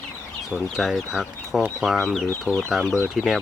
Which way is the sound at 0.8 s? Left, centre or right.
Centre.